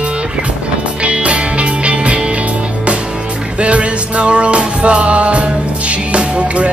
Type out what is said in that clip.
There is no room for cheap regret.